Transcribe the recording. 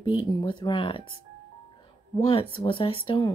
Beaten with rods. Once was I stoned.